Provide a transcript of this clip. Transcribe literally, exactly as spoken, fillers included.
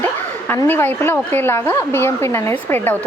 అన్ని వైపులా ఒకేలాగా బియ్యం పిండి అనేది స్ప్రెడ్ అవుతుంది.